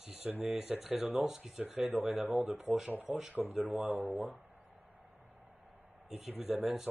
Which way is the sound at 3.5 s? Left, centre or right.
Right.